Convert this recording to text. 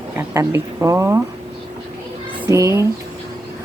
Katabi ko si